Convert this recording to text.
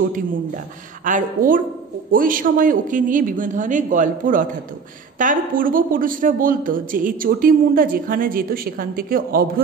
চটি মুন্ডা। আর ওর ওই সময় ওকে নিয়ে বিভিন্ন ধরনের গল্প রটাতো। তার পূর্বপুরুষরা বলতো যে এই চটি মুন্ডা যেখানে যেত সেখান থেকে অভ্র।